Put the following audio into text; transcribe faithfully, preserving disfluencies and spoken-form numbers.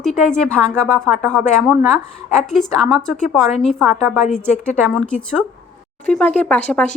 প্রতিটাই যে ভাঙ্গা বা ফাটা হবে এমন না, অ্যাটলিস্ট আমার চোখে পড়েনি ফাটা বা রিজেক্টেড এমন কিছু। কফি মাগের পাশাপাশি।